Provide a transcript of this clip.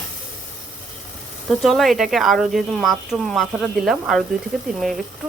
তো চলো এটাকে আরও, যেহেতু মাত্র মাথাটা দিলাম, আরও 2 থেকে 3 মিনিট একটু।